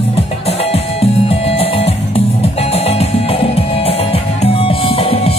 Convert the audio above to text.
(no speech)